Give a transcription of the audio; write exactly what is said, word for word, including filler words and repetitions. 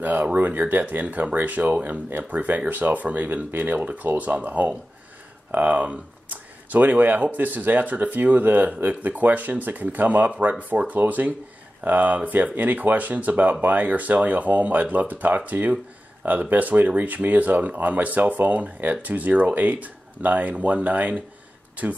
uh, ruin your debt to income ratio and, and prevent yourself from even being able to close on the home. Um, so anyway, I hope this has answered a few of the, the, the questions that can come up right before closing. Uh, if you have any questions about buying or selling a home, I'd love to talk to you. Uh, the best way to reach me is on, on my cell phone at two zero eight, nine one nine, two